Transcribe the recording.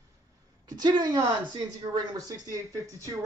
Continuing on, CNC Group break number 6852.